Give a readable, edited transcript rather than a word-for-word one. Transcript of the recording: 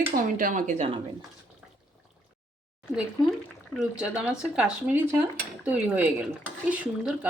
কমেন্টে আমাকে জানাবেন। দেখুন, রূপচাঁদা মাছের কাশ্মীরি ঝাল তৈরি হয়ে গেল। কি সুন্দর।